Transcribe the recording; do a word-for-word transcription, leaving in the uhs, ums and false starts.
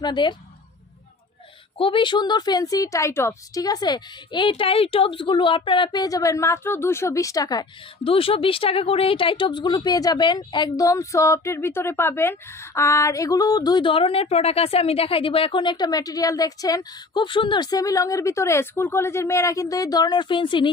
আপনাদের খুবই সুন্দর ফেন্সি টাই টপস, ঠিক আছে? এই টাই টপসগুলো আপনারা পেয়ে যাবেন মাত্র দুইশো বিশ টাকায়। দুইশো বিশ টাকা করে এই টাই টপসগুলো পেয়ে যাবেন, একদম সফটের ভিতরে পাবেন। আর এগুলো দুই ধরনের প্রোডাক্ট আছে, আমি দেখাই দিব। এখন একটা ম্যাটেরিয়াল দেখছেন, খুব সুন্দর সেমি লংয়ের ভিতরে। স্কুল কলেজের মেয়েরা কিন্তু এই ধরনের ফেন্সি।